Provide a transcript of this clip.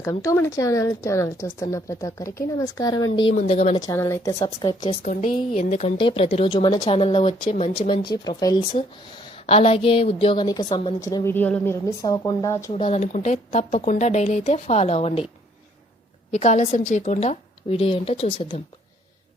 Welcome to మన channel. Channel చూస్తున్న ప్రతి ఒక్కరికి నమస్కారం అండి. ముందుగా మన ఛానల్ అయితే సబ్స్క్రైబ్ చేసుకోండి. ఎందుకంటే ప్రతిరోజు మన ఛానల్లో వచ్చే మంచి మంచి ప్రొఫైల్స్, అలాగే ఉద్యోగానికి సంబంధించిన వీడియోలు మీరు మిస్ అవ్వకుండా చూడాలనుకుంటే తప్పకుండా డైలీ అయితే ఫాలో అవ్వండి. ఇక ఆలస్యం చేయకుండా వీడియో ఏంటో చూసేద్దాం.